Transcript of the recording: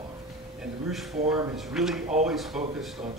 And the Rouge Forum is really always focused on